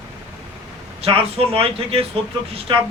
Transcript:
409 থেকে 17 খ্রিস্টাব্দ।